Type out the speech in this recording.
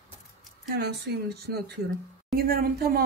Hemen suyumun içine atıyorum. Enginarımın tamamı.